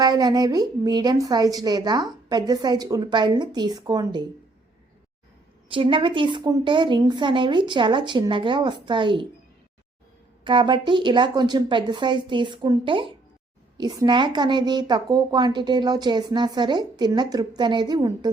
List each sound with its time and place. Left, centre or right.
0.0 s speech: centre
5.6 s a woman's voice: right
10.4 s a woman's voice: centre